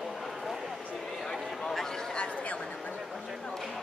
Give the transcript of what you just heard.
I was telling them.